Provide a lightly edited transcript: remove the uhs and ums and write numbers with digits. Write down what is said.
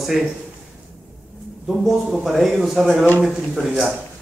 Don Bosco para ellos nos ha regalado una espiritualidad.